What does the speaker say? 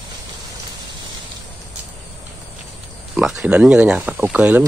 Mặt thì đỉnh nha cả nhà, mặt ok lắm.